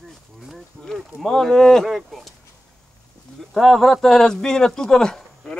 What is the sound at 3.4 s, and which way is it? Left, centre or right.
Speech, centre.